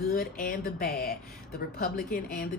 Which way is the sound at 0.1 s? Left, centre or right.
Left.